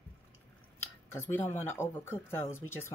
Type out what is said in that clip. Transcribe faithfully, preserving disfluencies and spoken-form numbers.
'Cause we don't wanna overcook those. We just